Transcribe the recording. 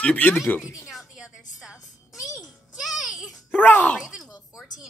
You be in the building. Reading out the other stuff. Me! Yay! Hurrah! Ravenwolf 14.